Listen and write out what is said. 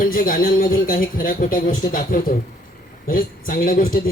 जे गाण्यांमधून काही खऱ्या खोट्या गोष्टी दाखवतो, म्हणजे चांगल्या गोष्टी.